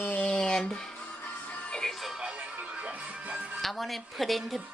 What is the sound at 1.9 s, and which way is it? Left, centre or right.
Music, centre.